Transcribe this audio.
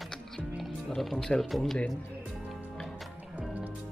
Para pang cellphone din.